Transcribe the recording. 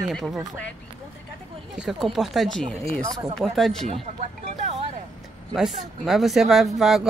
Pra vovó. Fica comportadinha, isso, comportadinha. Mas você vai.